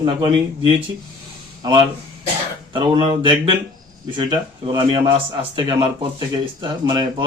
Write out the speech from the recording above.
ওনাকে আমি দিয়েছি। আমার তারা ওনারা দেখবেন বিষয়টা, এবং আমি আমার আজ থেকে আমার পদ থেকে মানে।